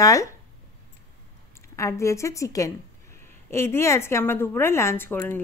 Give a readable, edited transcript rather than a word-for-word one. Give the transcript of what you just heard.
ডাল আর দিয়েছে চিকেন। এই দিয়ে আজকে আমরা দুপুরে লাঞ্চ করে নিলাম।